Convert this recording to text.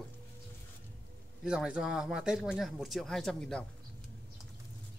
Cái dòng này do hoa Tết các bác nhá, 1.200.000 đồng.